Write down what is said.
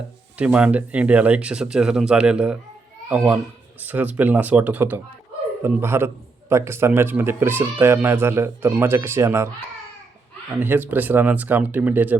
Team इंडियाला 147 रनचं आलेलं आव्हान सहज पेलणं असं वाटत होतं. पण भारत पाकिस्तान मॅचमध्ये प्रेशर तयार नाही झालं तर मजा कशी येणार? आणि हेच प्रेशर आणण्याचं काम टीम इंडियाच्या.